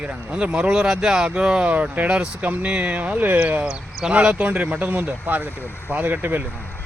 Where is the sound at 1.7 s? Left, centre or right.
Right.